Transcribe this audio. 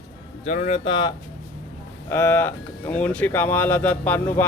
জননেতা মুন্সী কামাল আজাদ পান্নু।